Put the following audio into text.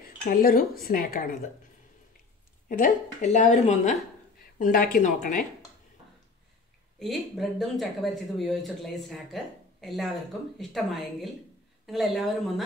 നല്ലൊരു സ്നാക്കാണത്. ഇത് എല്ലാവരും ഒന്ന് ഉണ്ടാക്കി നോക്കണേ. ഈ ബ്രെഡും ചക്ക വരച്ചത് ഉപയോഗിച്ചിട്ടുള്ള ഈ സ്നാക്ക് എല്ലാവർക്കും ഇഷ്ടമായെങ്കിൽ നിങ്ങളെല്ലാവരും ഒന്ന്